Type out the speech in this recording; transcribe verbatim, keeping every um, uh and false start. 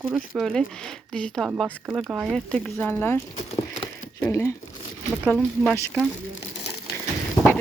kuruş, böyle dijital baskılı, gayet de güzeller. Şöyle bakalım başka. Bir